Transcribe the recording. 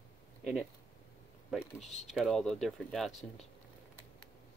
in it. But it's got all the different Datsuns.